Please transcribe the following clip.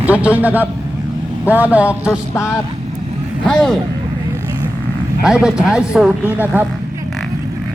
จริงๆนะครับ ก่อนออกจุดสตาร์ท ให้ไปใช้สูตรนี้นะครับ